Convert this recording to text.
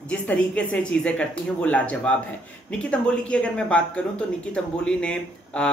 जिस तरीके से चीज़ें करती हैं वो लाजवाब है। निकी तंबोली की अगर मैं बात करूं तो निकी तंबोली ने